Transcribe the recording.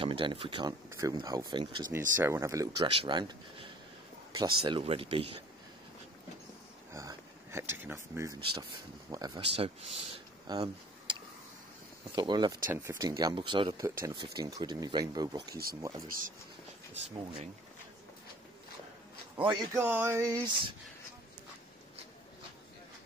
Coming down if we can't film the whole thing, because me and Sarah want to have a little drash around. Plus they'll already be hectic enough moving stuff and whatever. So I thought, well, we'll have a 10-15 gamble, because I'd have put 10 or 15 quid in my Rainbow Rockies and whatever's this morning. All right, you guys.